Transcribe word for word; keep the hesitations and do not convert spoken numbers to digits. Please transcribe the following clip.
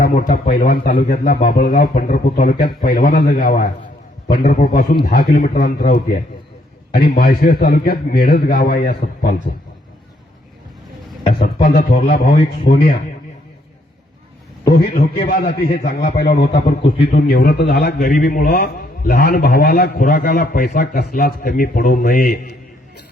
मोठा पैलवान तालुक्यातला बाबळगाव पंढरपूर तालुक्यात पैलवानाचं गाव आहे. पंढरपूर पासून दहा किलोमीटर अंतरावरती आहे आणि माळशिरस तालुक्यात मेढच गाव आहे या सतपालचं. या सतपालचा थोरला भाऊ एक सोन्या, तोही धोकेबाज, अतिशय चांगला पैलवान होता, पण कुस्तीतून निवृत्त झाला गरिबीमुळं. लहान भावाला खुराकाला पैसा कसलाच कमी पडू नये.